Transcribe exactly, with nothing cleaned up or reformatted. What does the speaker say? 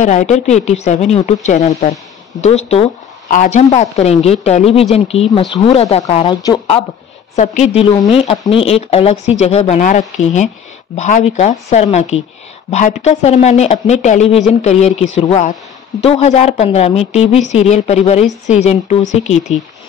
Writer creative seven YouTube channel पर। दोस्तों, आज हम बात करेंगे टेलीविज़न की मशहूर अदाकारा जो अब सबके दिलों में अपनी एक अलग सी जगह बना रखी हैं, भाविका शर्मा की। भाविका शर्मा ने अपने टेलीविज़न करियर की शुरुआत दो हज़ार पंद्रह में टीवी सीरियल परवरिश सीजन टू से की थी।